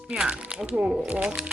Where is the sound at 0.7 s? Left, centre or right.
Right.